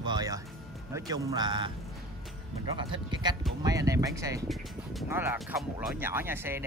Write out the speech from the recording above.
Vời rồi. Nói chung là mình rất là thích cái cách của mấy anh em bán xe. Nó là không một lỗi nhỏ nha, xe.